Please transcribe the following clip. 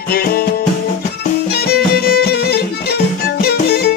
(no speech)